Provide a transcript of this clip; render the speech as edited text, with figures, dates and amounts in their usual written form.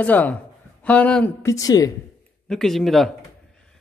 자, 환한 빛이 느껴집니다.